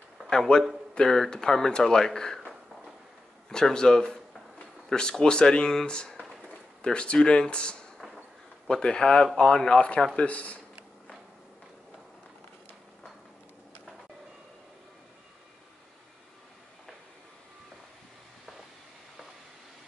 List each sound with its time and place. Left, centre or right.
0.3 s speech: centre
3.4 s speech: centre; by 10.6 s left